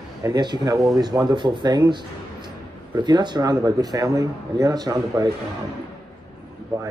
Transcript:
And yes, you can have all these wonderful things, but if you're not surrounded by good family and you're not surrounded by